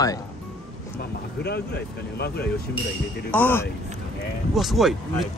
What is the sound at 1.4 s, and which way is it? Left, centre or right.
Speech, left.